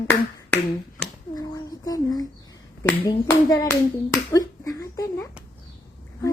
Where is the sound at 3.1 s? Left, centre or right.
Centre.